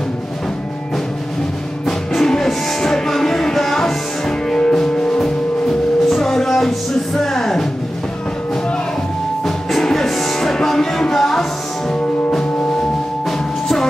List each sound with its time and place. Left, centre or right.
1.9 s music: centre
9.4 s music: centre